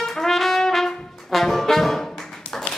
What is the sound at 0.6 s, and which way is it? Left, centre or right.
Brass instrument, centre.